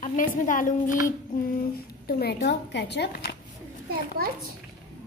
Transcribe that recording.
अब मैं इसमें डालूंगी tomato ketchup, peppers.